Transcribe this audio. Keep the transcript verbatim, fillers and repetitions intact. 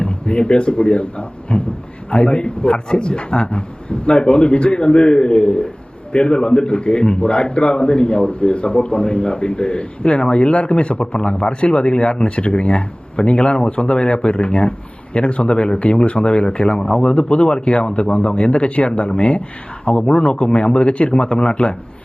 நீங்க பேசக்கூடிய ஆள் தான். அது இப்போ அரசியல் ஆ ஆ. நான் இப்போ வந்து விஜய் வந்து தேர்தல் வந்துட்டு இருக்கு, ஒரு ஆக்டரா வந்து நீங்க அவருக்கு சப்போர்ட் பண்ணுவீங்களா அப்படின்ட்டு? இல்லை, நம்ம எல்லாருக்குமே சப்போர்ட் பண்ணலாங்க. இப்போ அரசியல்வாதிகள் யார் நினச்சிட்டு இருக்கிறீங்க? இப்போ நீங்களாம் நம்ம சொந்த வேலையாக போயிடுறீங்க, எனக்கு சொந்த வேலை இருக்குது, இவங்களுக்கு சொந்த வேலை இருக்குது, எல்லாம். அவங்க வந்து பொது வாழ்க்கையாக வந்து வந்தவங்க. எந்த கட்சியாக இருந்தாலுமே அவங்க முழு நோக்கமே, ஐம்பது கட்சி இருக்குமா தமிழ்நாட்டில்?